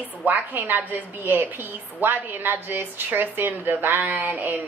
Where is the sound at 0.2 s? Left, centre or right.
Right.